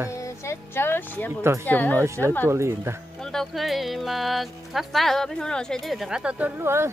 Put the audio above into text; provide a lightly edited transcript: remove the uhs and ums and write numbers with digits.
Ít tao xong nói sẽ lấy tua liền ta. Tao khi mà phát phá ở bên nó sẽ đi được tao tôi luôn.